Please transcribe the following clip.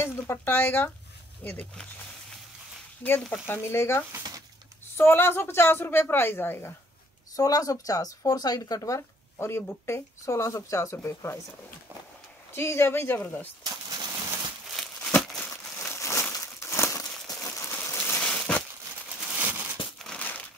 इस दुपट्टा आएगा, ये देखो ये दुपट्टा मिलेगा। 1650 रुपये प्राइस आएगा, 1650, four side cutwork और ये बुट्टे, 1650 रुपये प्राइस आएगा। चीज है भाई जबरदस्त।